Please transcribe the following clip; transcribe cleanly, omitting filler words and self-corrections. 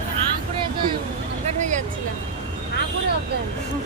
করে অজ্ঞান হয়ে যাচ্ছিলাম, করে অজ্ঞান।